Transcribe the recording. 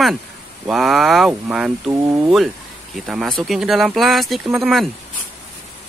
Wow, mantul. Kita masukin ke dalam plastik teman-teman.